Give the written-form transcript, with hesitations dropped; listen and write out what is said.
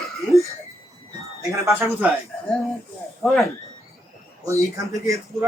এখানে বাসা কোথায়? ওই এইখান থেকে এত দূর।